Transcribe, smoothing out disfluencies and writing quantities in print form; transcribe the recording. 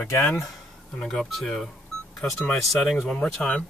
Again, I'm going to go up to customize settings one more time.